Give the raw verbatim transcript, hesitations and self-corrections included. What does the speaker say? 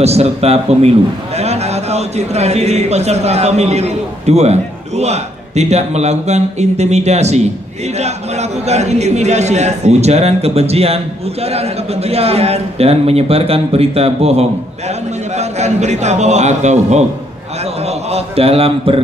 Peserta pemilu. Dan atau citra diri peserta pemilu. Dua. Dua. Tidak melakukan intimidasi. Tidak melakukan intimidasi. Ujaran kebencian. Ujaran kebencian. Dan menyebarkan berita bohong. Dan menyebarkan berita bohong. Atau hoax. Atau hoax. Dalam ber